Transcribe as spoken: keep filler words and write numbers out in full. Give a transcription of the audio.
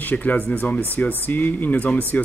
شکل از نظام سیاسی، این نظام سیاسی.